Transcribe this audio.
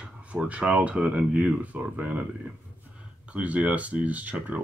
For childhood and youth are vanity. Ecclesiastes chapter